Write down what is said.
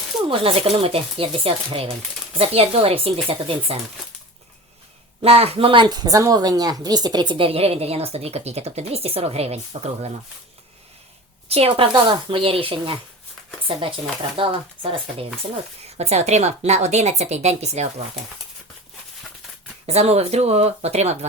Ну, можна зекономити 50 гривень. За 5 доларів 71 цент. На момент замовлення 239 гривень 92 копійки, тобто 240 гривень округлимо. Чи оправдало моє рішення себе, чи не оправдало, зараз подивимося. Ну, оце отримав на 11-й день після оплати. Замовив другого, отримав.